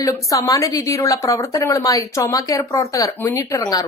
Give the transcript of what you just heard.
സമാന രീതിയിലുള്ള പ്രവർത്തനങ്ങളുമായി ട്രോമാ കെയർ പ്രവർത്തകർ മുന്നിട്ടിറങ്ങാറുണ്ട്.